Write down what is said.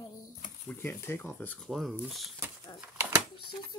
We can't take off his clothes.